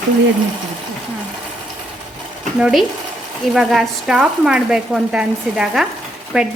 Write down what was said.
ತುಳಿಯೋದು ನಿಲ್ಸ್ಬಿಟ್ಟು. ನೋಡಿ, ಇವಾಗ ಸ್ಟಾಪ್ ಮಾಡಬೇಕು ಅಂತ ಅನಿಸಿದಾಗ.